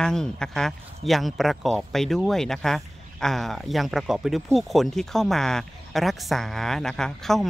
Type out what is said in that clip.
นะคะยังประกอบไปด้วยนะคะ ยังประกอบไปด้วยผู้คนที่เข้ามารักษานะคะเข้า